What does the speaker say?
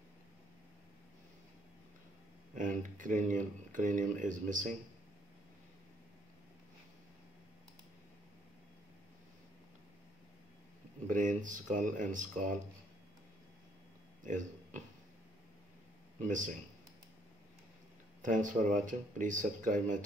And cranium is missing. Brain, skull and scalp is missing. Thanks for watching. Please subscribe my